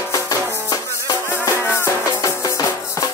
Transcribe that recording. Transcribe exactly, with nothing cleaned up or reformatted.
(no speech)